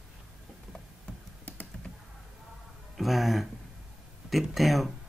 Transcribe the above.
Và tiếp theo.